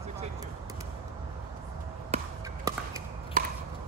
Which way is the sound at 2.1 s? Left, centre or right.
Centre.